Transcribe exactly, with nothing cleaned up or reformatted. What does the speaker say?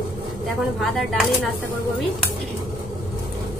এখন ভাত আর ডালই নাস্তা করবো আমি।